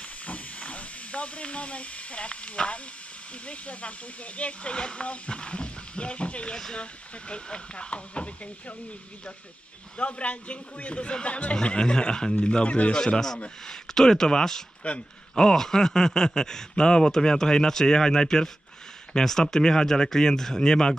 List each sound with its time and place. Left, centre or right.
0.3 s hiss: left
3.4 s a man's voice: left
6.5 s speech: centre
6.8 s speech: left
9.9 s a man's voice: left
11.6 s speech: left
12.4 s a man's voice: left
12.9 s speech: centre
14.8 s a man's voice: left
15.3 s speech: centre